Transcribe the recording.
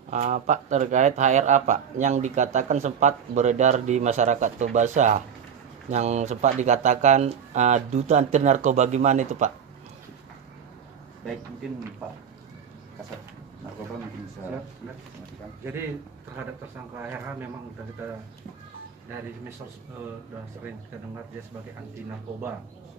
Pak, terkait HRA Pak, yang dikatakan sempat beredar di masyarakat Tobasa, yang sempat dikatakan duta anti narkoba, gimana itu Pak? Baik, mungkin Pak Kasat Narkoba mungkin bisa Siap. Jadi terhadap tersangka HRA memang kita dari medsos sudah sering kita dengar dia sebagai anti narkoba.